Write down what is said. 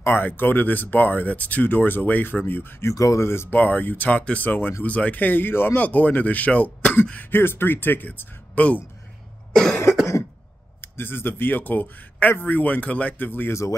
All right, go to this bar that's 2 doors away from you. You go to this bar, you talk to someone who's like, hey, you know, I'm not going to the show. Here's 3 tickets. Boom. This is the vehicle everyone collectively is aware.